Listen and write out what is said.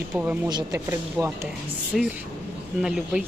Ви можете придбати сир на будь-який.